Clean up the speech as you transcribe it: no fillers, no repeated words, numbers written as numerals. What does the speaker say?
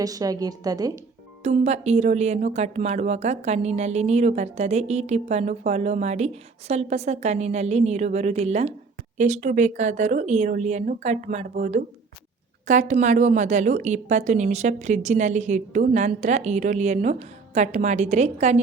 Fresh ಆಗಿರ್ತದೆ. ತುಂಬ ಈರುಳ್ಳಿಯನ್ನು ಕಟ್ ಮಾಡುವಾಗ ಕಣ್ಣಿನಲ್ಲಿ ನೀರು ಬರ್ತದೆ. ಈ ಟಿಪ್ಪನ್ನು ಫಾಲೋ ಮಾಡಿ, ಸ್ವಲ್ಪ ಸಹ ಕಣ್ಣಿನಲ್ಲಿ ನೀರು ಬರುವುದಿಲ್ಲ. ಎಷ್ಟು ಬೇಕಾದರೂ ಈರುಳ್ಳಿಯನ್ನು ಕಟ್ ಮಾಡ್ಬೋದು. ಕಟ್ ಮಾಡುವ ಮೊದಲು 20 ನಿಮಿಷ ಫ್ರಿಜ್ಜಿನಲ್ಲಿ ಇಟ್ಟು ನಂತರ ಈರುಳ್ಳಿಯನ್ನು ಕಟ್ ಮಾಡಿದರೆ ಕಣ್ಣಿನ.